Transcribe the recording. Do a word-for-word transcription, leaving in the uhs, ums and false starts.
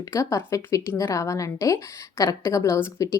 Perfect ఫిట్టింగ్గా రావాలంటే కరెక్ట్గా బ్లౌజ్కి ఫిట్టింగ్.